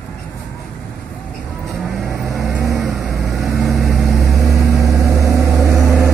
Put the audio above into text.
(no speech)